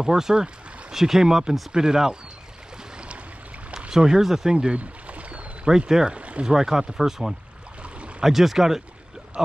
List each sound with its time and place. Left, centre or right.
0.0 s speech: centre
3.9 s speech: centre
4.6 s pour: right
5.7 s speech: centre
6.0 s speech: right
6.4 s speech: centre